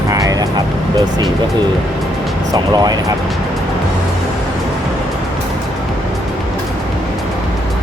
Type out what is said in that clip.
High นะครับ เบอร์ 4 ก็คือ 200 นะครับ